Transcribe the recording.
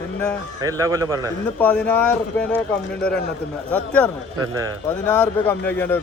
പിന്നെ എല്ലാ കൊല്ലം പറഞ്ഞ. ഇന്ന് 10,000 റുപ്യേന്റെ കമ്മിയുണ്ട് ഒരെണ്ണത്തിന്. സത്യം. തന്നെ. 10,000 റുപ്യ കമ്മിയാക്കിയാണ്ട്.